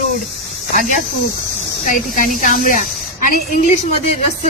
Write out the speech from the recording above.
आग्या फूट, काही ठिकाणी कांबळ्या आणि इंग्लिशमध्ये रस्ते.